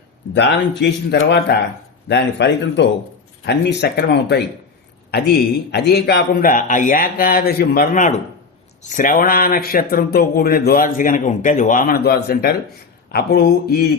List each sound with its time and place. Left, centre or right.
0.3 s speech: left
5.7 s speech: left